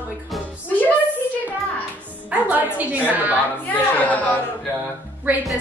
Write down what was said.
Like hoops. We should go to TJ Maxx. I love TJ Maxx. And the bottom. Yeah. Yeah. Rate this.